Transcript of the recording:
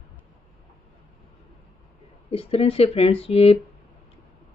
इस तरह से फ्रेंड्स ये।